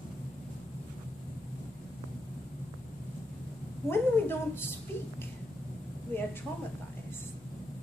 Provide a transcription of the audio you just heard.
When we don't speak, we are traumatized.